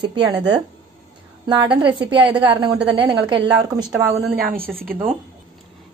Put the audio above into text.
റെസിപ്പിയാണിത്. നാടൻ റെസിപ്പി ആയത് കാരണം കൊണ്ട് തന്നെ നിങ്ങൾക്ക് എല്ലാവർക്കും ഇഷ്ടമാകുമെന്ന് ഞാൻ വിശ്വസിക്കുന്നു.